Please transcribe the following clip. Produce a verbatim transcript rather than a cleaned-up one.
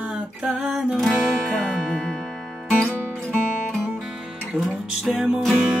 ったのかも。どっちでもいい。